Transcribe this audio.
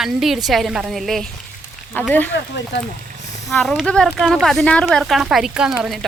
വണ്ടി ഇടിച്ച കാര്യം പറഞ്ഞില്ലേ, അത് 60 പേർക്കാണ് 16 പേർക്കാണ് പരിക്കാന്ന് പറഞ്ഞിട്ടോ.